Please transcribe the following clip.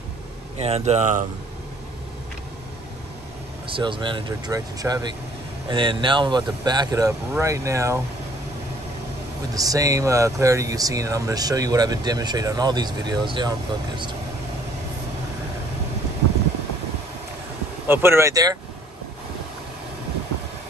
And sales manager directed traffic. And then now I'm about to back it up right now with the same clarity you've seen, and I'm going to show you what I've been demonstrating on all these videos. Down focused. I'll put it right there.